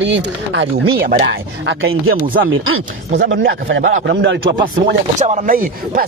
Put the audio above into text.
Aliumia baadaye akaingia Muzamil. Muzamil ndiye akafanya balaa. Kuna muda alitoa pasi moja kwa chama namna hii, pasi.